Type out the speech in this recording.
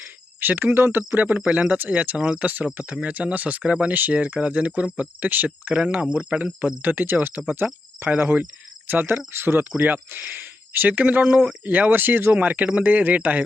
शेतकरी मित्रांनो, तत्पूर्वी आपण पहिल्यांदाच या चॅनल तर सर्वप्रथम या चॅनल सबस्क्राईब आणि शेअर करा, जेणेकरून प्रत्येक शेतकऱ्यांना अमूर पॅटर्न पद्धतीच्या व्यवस्थापनाचा फायदा होईल. चला तर सुरुवात करूया. शेतकरी मित्रांनो, यावर्षी जो मार्केटमध्ये रेट आहे.